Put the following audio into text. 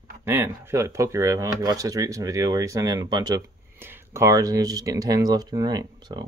Man, I feel like PokeRev. I don't know if you watched this recent video where he sent in a bunch of cards and he was just getting 10s left and right. So